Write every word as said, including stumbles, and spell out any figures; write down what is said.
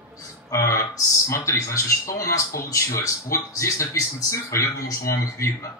А, смотри, значит, что у нас получилось? Вот здесь написаны цифры, я думаю, что вам их видно.